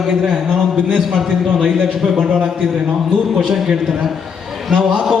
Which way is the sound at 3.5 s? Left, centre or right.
Centre.